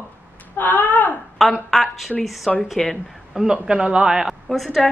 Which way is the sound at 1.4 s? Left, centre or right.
Centre.